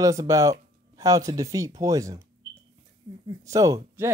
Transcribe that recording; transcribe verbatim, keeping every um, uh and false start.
Us about how to defeat poison. So, Jack.